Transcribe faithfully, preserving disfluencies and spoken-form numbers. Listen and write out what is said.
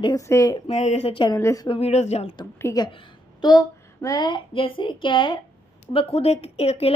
जैसे मैं जैसे चैनल है, इस पर वीडियोस डालता हूँ, ठीक है। तो मैं जैसे क्या है, मैं खुद एक अकेला।